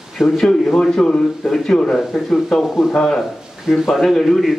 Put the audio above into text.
求救以后就得救了，他就照顾他了，就把那个琉璃。